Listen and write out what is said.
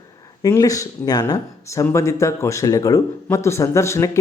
English ಜ್ಞಾನ, ಸಂಬಂಧಿತ ಕೌಶಲ್ಯಗಳು ಮತ್ತು ಸಂದರ್ಶನಕ್ಕೆ.